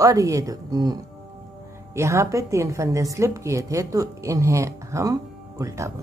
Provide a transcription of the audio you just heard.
और ये यहाँ पे 3 फंदे स्लिप किए थे तो इन्हें हम उल्टा बुन।